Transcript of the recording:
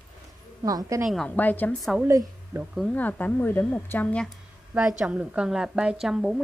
Ngọn cây này ngọn 3.6 ly, độ cứng 80 đến 100 nha. Và trọng lượng cần là 340.